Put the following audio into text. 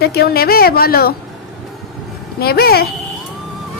কেউ নেবে বলো? নেবে?